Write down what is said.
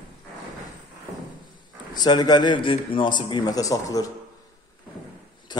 Səliqəli evdir, münasib qiymətə satılır.